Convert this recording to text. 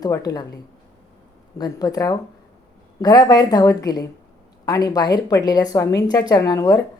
वाटू लागले. गणपतराव घराबाहेर धावत गेले आणि बाहेर पडलेल्या स्वामींच्या चरणांवर.